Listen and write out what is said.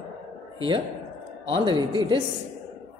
Here on the VP it is.